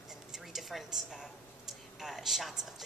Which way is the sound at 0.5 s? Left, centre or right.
Centre.